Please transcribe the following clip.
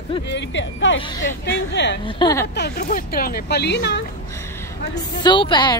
Guys, stay there. Вот так, с другой стороны. Полина. Super.